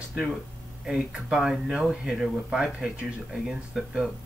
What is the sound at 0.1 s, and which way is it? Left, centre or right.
Speech, centre.